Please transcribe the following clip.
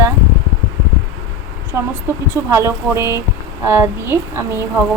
সমস্ত কিছু ভালো করে দিয়ে আমি ভগবান।